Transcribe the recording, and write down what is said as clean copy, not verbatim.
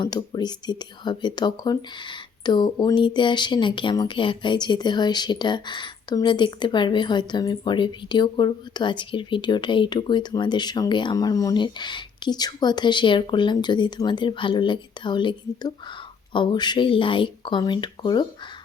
মতো পরিস্থিতি হবে তখন। তো ও নিতে আসে নাকি আমাকে একাই যেতে হয় সেটা তোমরা দেখতে পারবে, হয়তো আমি পরে ভিডিও করব। তো আজকের ভিডিওটা এইটুকুই, তোমাদের সঙ্গে আমার মনের কিছু কথা শেয়ার করলাম। যদি তোমাদের ভালো লাগে তাহলে কিন্তু অবশ্যই লাইক কমেন্ট করো।